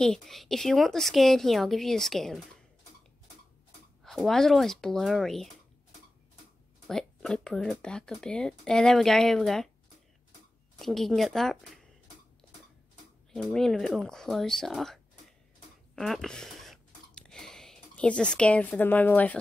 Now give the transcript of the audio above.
Here, if you want the scan here, I'll give you the scan. Why is it always blurry? Wait, put it back a bit. There we go, here we go. Think you can get that? I can bring it a bit more closer. Alright. Here's the scan for the Momowafer